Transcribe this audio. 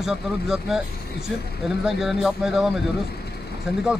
Şartları düzeltme için elimizden geleni yapmaya devam ediyoruz. Sendikal